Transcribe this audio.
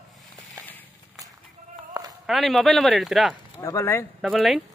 ಅಣ್ಣ, ನಿಮ್ಮ mobile number ಹೇಳ್ತೀರಾ? 99 99.